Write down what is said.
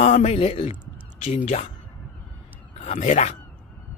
On, my little ginger. Come hither.